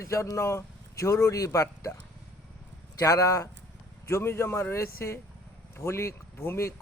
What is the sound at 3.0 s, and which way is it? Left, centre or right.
Speech, left.